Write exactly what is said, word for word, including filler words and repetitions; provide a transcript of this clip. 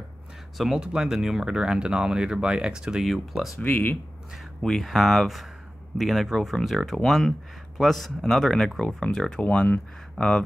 So multiplying the numerator and denominator by x to the u plus v, we have the integral from zero to one plus another integral from zero to one of